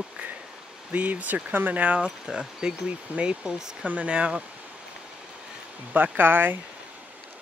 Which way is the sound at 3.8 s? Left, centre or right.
Right.